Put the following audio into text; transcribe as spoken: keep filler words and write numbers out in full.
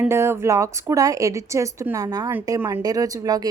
And vlogs కూడా edit చేస్తున్నానా, అంటే మండే రోజు వ్లాగ్.